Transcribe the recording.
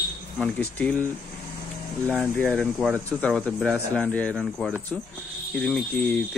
మనకి steel laundry ఐరన్కి వాడచ్చు, తర్వాత బ్రాస్ లాండ్రీ ఐరన్కి వాడచ్చు. ఇది మీకు.